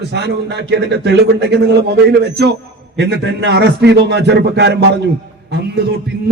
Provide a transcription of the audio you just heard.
സാധനം ഉണ്ടാക്കിയതിന്റെ തെളിവുണ്ടെങ്കിൽ നിങ്ങൾ മൊബൈൽ വെച്ചോ, എന്നിട്ട് എന്നെ അറസ്റ്റ് ചെയ്തോന്ന് ആ ചെറുപ്പക്കാരൻ പറഞ്ഞു. അന്ന് തൊട്ട് ഇന്ന്.